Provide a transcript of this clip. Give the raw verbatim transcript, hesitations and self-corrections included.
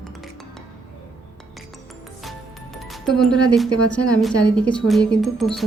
তো বন্ধুরা দেখতে পাচ্ছেন আমি চারিদিকে ছড়িয়ে কিন্তু খুব।